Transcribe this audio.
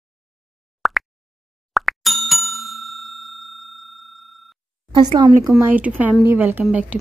अस्सलाम वालेकुम my YouTube family, welcome back to